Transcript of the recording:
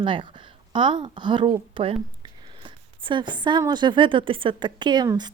А групи. Це все може видатися таким.